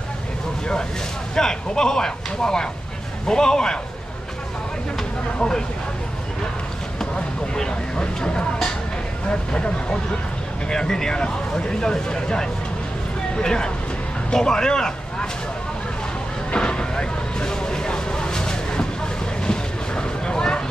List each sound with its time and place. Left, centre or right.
1.3 s speech: centre
7.2 s speech: left
16.5 s vehicle: left